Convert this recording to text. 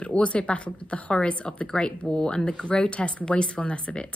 But also battled with the horrors of the Great War and the grotesque wastefulness of it.